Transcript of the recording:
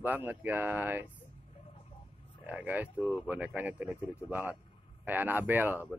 Banget guys. Ya guys, tuh bonekanya tuh lucu-lucu banget. Kayak Annabelle.